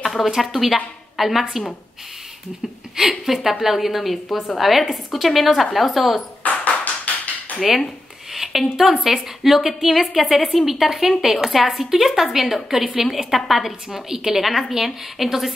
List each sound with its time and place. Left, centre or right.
0.0 s a sound: centre
0.3 s a woman's voice: centre
3.0 s a woman's voice: centre
6.4 s tap: left
8.3 s a woman's voice: centre